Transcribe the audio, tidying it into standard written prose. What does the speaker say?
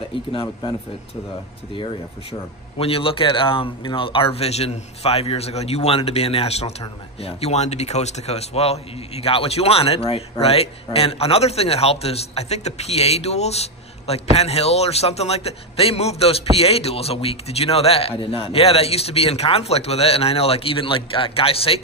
Economic benefit to the area for sure. When you look at our vision 5 years ago, you wanted to be a national tournament. Yeah. You wanted to be coast to coast. Well, you got what you wanted, right? And another thing that helped is I think the PA duels, like Penn Hill or something like that, they moved those PA duels a week. Did you know that? I did not know. Yeah, that used to be in conflict with it. And I know, like, even like Guy Seiko.